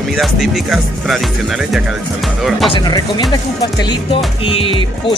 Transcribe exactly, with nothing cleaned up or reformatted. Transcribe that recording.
Comidas típicas tradicionales de acá de El Salvador. Entonces nos recomienda que un pastelito y